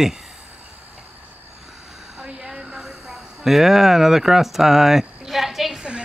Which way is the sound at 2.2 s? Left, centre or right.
Centre.